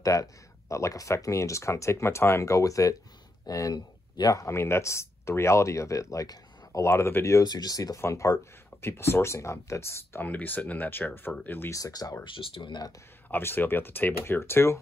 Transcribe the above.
that like affect me, and just kind of take my time, go with it. And yeah, I mean, that's the reality of it. Like a lot of the videos, you just see the fun part of people sourcing. I'm going to be sitting in that chair for at least 6 hours just doing that. Obviously, I'll be at the table here too.